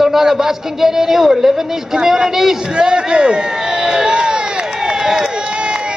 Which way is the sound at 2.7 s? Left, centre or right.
Right.